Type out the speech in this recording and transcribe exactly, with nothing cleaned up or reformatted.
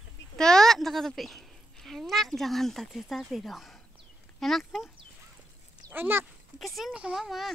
Tuh, tak tapi. Enak. Jangan tati-tati dong. Enak nih. Enak. Kesini ke mama.